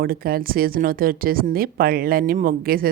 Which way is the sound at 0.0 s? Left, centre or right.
Right.